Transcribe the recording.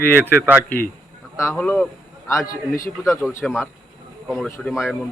গিয়েছে তা কি? তা হলো আজ নিশি পূজা চলছে মার কমলেশ্বরী মায়ের মন্দির।